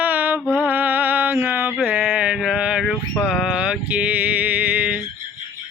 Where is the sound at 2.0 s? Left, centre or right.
Right.